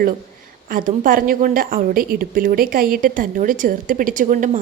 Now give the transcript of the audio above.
അതും പറഞ്ഞുകൊണ്ട് അവളുടെ ഇടുപ്പിലൂടെ കൈയിട്ട് തന്നോട് ചേർത്ത് പിടിച്ചുകൊണ്ട്.